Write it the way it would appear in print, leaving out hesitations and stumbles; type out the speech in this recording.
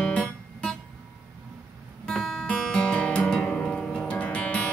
(no speech)